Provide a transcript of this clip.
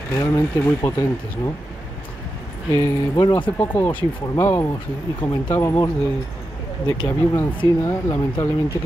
Realmente muy potentes, ¿no? Bueno, hace poco os informábamos y comentábamos de que había una encina, lamentablemente, que